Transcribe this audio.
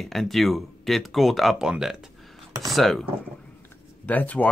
And you get caught up on that. So that's why.